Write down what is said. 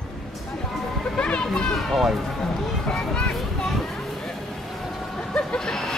かわいい。